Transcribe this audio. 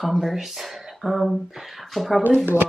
Converse. I'll probably vlog.